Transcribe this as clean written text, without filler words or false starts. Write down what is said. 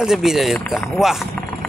बीरा का, वाह।